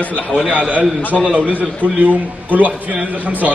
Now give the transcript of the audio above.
اللي حواليه على الأقل. ان شاء الله لو نزل كل يوم كل واحد فينا ينزل 25.